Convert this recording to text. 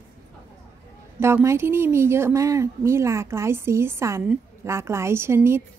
ดอกไม้ที่นี่มีเยอะมาก มีหลากหลายสีสัน หลากหลายชนิด